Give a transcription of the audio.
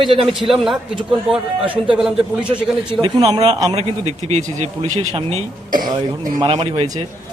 আমি ছিলাম না, কিছুক্ষণ পর শুনতে পেলাম যে পুলিশও সেখানে ছিল। দেখুন, আমরা কিন্তু দেখতে পেয়েছি যে পুলিশের সামনেই মারামারি হয়েছে।